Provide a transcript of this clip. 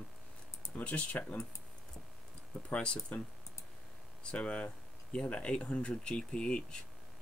And we'll just check them, the price of them. So yeah, they're 800 GP each.